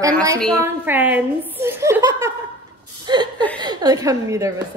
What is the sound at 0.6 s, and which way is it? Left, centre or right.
A woman's voice, centre.